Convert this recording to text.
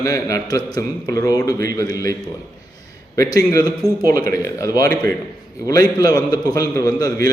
நற்றத்தும் புலரோடு வீழ்வதில்லை போல். வெற்றிங்கிறது பூ போல கிடையாது, அது வாடி போயிடும். உழைப்பில் வந்த புகழ்ன்ற வந்து அது.